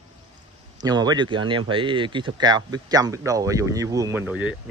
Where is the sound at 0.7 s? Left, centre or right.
Centre.